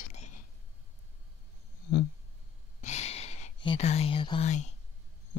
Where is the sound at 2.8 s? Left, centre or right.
Left.